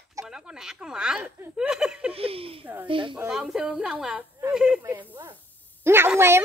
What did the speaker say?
Mà nó có nạc không hả? Còn con xương không à? Mềm quá. Ngọng mềm.